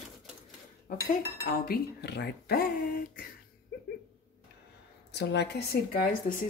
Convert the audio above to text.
Okay, I'll be right back. So like I said, guys, this is